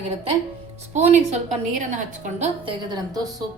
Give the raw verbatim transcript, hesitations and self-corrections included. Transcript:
ಇರುತ್ತೆ. ಸ್ಪೂನಿಗೆ ಸ್ವಲ್ಪ ನೀರನ್ನು ಹಚ್ಕೊಂಡು ತೆಗೆದ್ರಂತೂ ಸೂಪರ್.